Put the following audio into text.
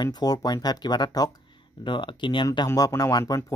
4, 0.5 কিবা এটা থওক। তো কিনি আনোতে সম্ভৱ আপোনাৰ 1.4।